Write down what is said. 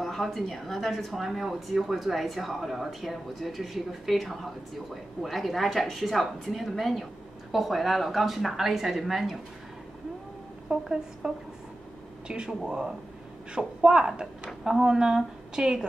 好几年了，但是从来没有机会坐在一起好好聊聊天。我觉得这是一个非常好的机会。我来给大家展示一下我们今天的 menu。我回来了，我刚去拿了一下这 menu。Focus focus，这个是我手画的。然后呢，这个。